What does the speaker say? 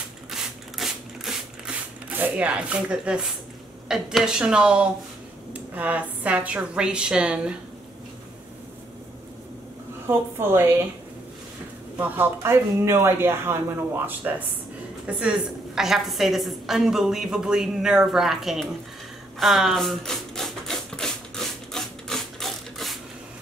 But yeah, I think that this additional saturation hopefully will help. I have no idea how I'm going to wash this. This is, I have to say, this is unbelievably nerve-wracking.